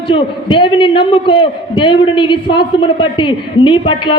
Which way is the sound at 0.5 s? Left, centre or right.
Centre.